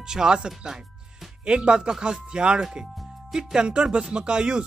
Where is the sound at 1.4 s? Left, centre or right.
Right.